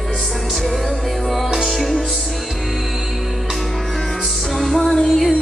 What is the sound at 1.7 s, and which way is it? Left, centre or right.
Music, centre.